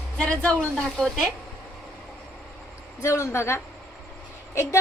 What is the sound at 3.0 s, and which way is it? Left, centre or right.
A woman's voice, left.